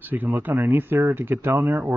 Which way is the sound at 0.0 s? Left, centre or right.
Right.